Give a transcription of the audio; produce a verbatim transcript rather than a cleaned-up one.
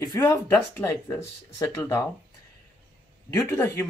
If you have dust like this settle down, due to the humidity,